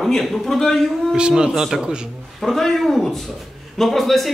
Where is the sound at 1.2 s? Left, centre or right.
Centre.